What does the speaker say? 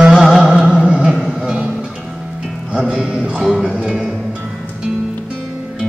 אני חולם.